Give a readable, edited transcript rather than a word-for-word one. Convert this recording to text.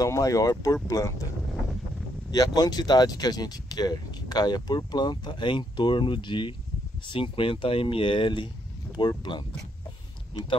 Maior por planta. E a quantidade que a gente quer que caia por planta é em torno de 50 ml por planta. Então,